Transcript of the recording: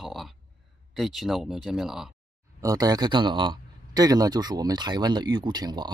好啊，这一期呢我们又见面了啊。大家可以看看啊，这个呢就是我们台湾的预估甜瓜啊。